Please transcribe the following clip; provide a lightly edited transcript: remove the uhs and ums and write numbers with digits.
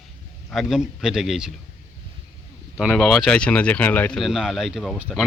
একদম ফেটে গিয়েছিল। তার মানে বাবা চাইছে না যেখানে লাইট থাকুক। না, লাইটের ব্যবস্থা।